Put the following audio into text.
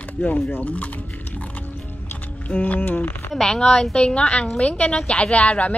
Giòn rụm. Mấy bạn ơi, Tiên nó ăn miếng cái nó chạy ra rồi.